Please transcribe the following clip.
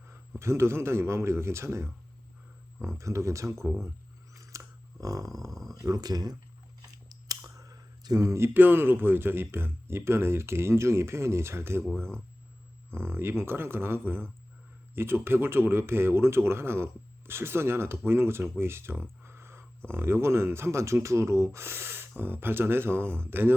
변도 상당히 마무리가 괜찮아요. 변도 괜찮고, 이렇게 지금 입변으로 보이죠. 입변에 이렇게 인중이 표현이 잘 되고요. 입은 까랑까랑하고요. 이쪽 배골 쪽으로 옆에 오른쪽으로 하나가 실선이 하나 더 보이는 것처럼 보이시죠. 요거는 3반 중투로 발전해서 내년.